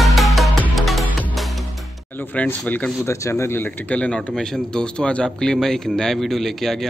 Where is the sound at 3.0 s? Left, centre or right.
Left.